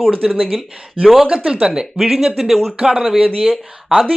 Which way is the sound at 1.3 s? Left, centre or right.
Right.